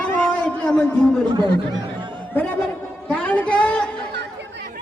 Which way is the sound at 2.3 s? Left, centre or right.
Left.